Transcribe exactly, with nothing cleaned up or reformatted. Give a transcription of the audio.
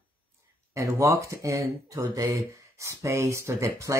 And walked into the space, to the place.